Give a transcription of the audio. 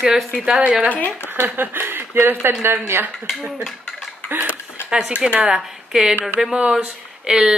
Quedó excitada y ahora, ¿Qué? Y ahora está en Narnia. Así que nada, que nos vemos el